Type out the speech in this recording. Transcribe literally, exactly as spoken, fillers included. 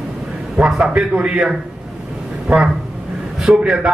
Com a sabedoria, com a sobriedade.